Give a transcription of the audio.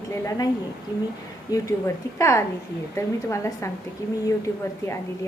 सांगितलेला नाही आहे की मी यूट्यूबवरती का आलेली आहे. तर मी तुम्हाला सांगते की मी यूट्यूबवरती आलेली.